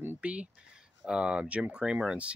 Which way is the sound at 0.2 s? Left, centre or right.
Right.